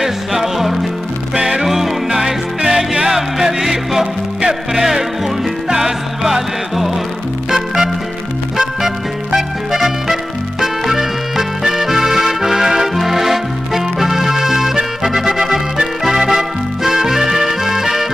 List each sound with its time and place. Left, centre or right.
0.0 s music: centre
1.3 s music: right
1.6 s music: centre